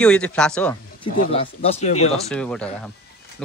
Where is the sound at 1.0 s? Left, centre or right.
Centre.